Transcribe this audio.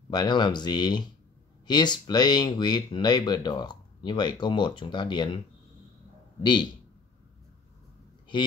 Bạn đang làm gì? He's playing with neighbor dog. Như vậy câu 1 chúng ta điền D. He.